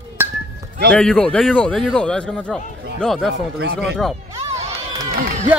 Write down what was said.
Go. There you go, there you go, there you go. That's gonna drop. No, definitely, it's gonna drop. Yeah.